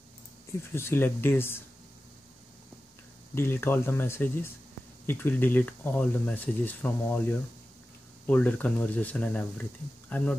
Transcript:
If you select this, delete all the messages, it will delete all the messages from all your older conversation and everything. I'm not